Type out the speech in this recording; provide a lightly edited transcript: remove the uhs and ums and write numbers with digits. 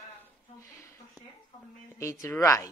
It's right.